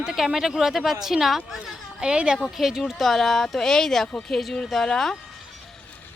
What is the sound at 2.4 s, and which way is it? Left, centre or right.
Speech, centre.